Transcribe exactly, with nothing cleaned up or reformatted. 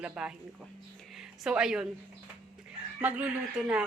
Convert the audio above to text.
Labahin ko. So, ayun. Magluluto na.